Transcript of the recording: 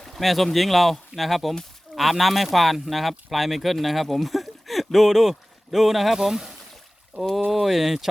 แม่สมหญิงเรานะครับ ผมอาบน้ำให้ควานนะครับพลายไม่ขึ้นนะครับ ผม ดูดูดูนะครับ ผม โอ้ย